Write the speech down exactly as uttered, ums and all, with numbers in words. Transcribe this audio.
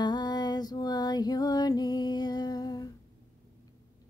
Eyes while you're near.